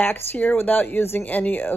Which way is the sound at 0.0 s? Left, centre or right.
Left.